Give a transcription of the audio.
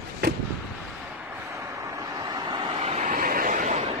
(no speech)